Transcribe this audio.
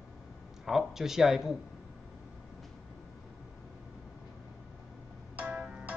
好，就下一步。